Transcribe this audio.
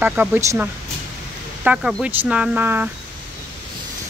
Так обычно на.